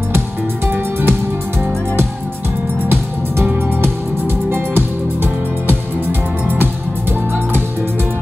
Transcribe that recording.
(no speech)